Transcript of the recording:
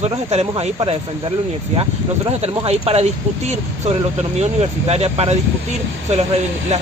Nosotros estaremos ahí para defender la universidad, nosotros estaremos ahí para discutir sobre la autonomía universitaria, para discutir sobre las